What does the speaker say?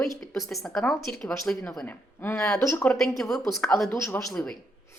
Підписуйтесь на канал, тільки важливі новини. Дуже коротенький випуск, але дуже важливий.